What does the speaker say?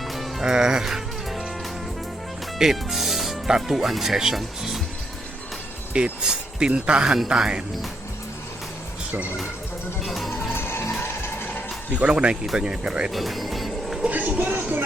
It's tattooan sessions. It's tintahan time. So, hindi ko alam kung nakikita nyo eh, pero ito na.